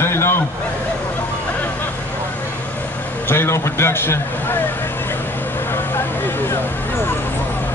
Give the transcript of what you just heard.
J-Lo. J-Lo Production.